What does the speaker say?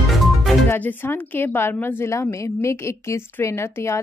राजस्थान के बाड़मेर जिला में MiG-21 trainer तैयार।